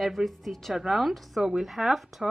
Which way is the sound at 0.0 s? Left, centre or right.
Centre.